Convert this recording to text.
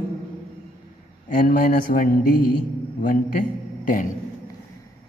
N minus 1 d 1 10.